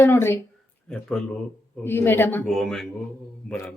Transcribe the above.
ನೋಡ್ರಿ. ಆ್ಯಪಲ್ಲು. ಈ madam. Goa mango, banana.